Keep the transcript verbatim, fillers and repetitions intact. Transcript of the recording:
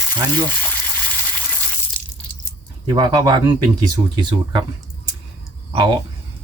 ผ่านอยู่ ที่ว่าเขาว่ามันเป็นกี่สูตรกี่สูตรครับ เอา